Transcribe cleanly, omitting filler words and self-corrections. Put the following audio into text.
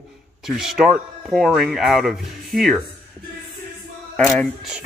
to start pouring out of here and